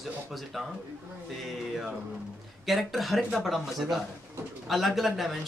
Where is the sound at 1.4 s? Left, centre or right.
Centre.